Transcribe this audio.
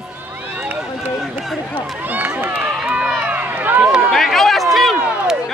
Back. Oh, that's two!